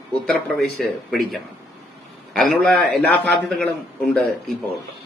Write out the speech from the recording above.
ഉത്തർപ്രദേശ് പിടിക്കണം. അതിനുള്ള എല്ലാ സാധ്യതകളും ഉണ്ട് ഇപ്പോൾ.